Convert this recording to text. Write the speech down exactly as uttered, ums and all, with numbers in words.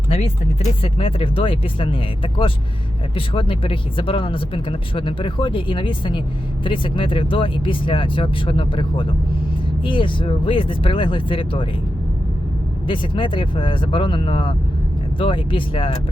На відстані тридцять метрів до і після неї. Також е, пішохідний перехід. Заборонена зупинка на пішохідному переході і на відстані тридцять метрів до і після цього пішохідного переходу. І с- виїзд з прилеглих територій. десять метрів е, заборонено до і після.